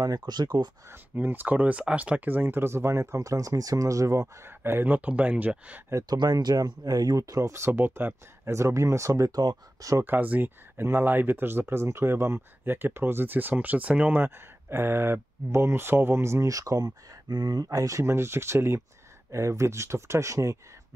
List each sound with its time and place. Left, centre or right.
0.3 s speech: right
0.8 s speech: right
4.5 s speech: right
6.0 s speech: right
9.3 s speech: right
10.0 s speech: right
14.2 s speech: right
16.5 s speech: right
18.0 s speech: right